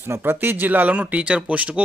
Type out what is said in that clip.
ప్రతి జిల్లాలోనూ టీచర్ పోస్టుకు.